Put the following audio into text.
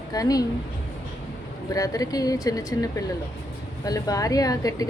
కానీ బ్రదర్కి చిన్న చిన్న పిల్లలు, వాళ్ళ భార్య గట్టిగా.